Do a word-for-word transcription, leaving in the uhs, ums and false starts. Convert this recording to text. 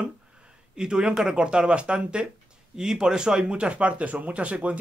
Y tuvieron que recortar bastante, y por eso hay muchas partes o muchas secuencias.